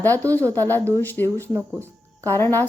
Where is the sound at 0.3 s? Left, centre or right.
Right.